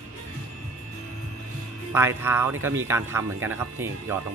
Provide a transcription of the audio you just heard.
ปลายเท้านี่ก็มีการทำเหมือนกันนะครับนี่หยอดลง